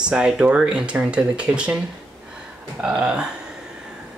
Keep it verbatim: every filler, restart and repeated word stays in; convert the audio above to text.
Side door, enter into the kitchen. Uh,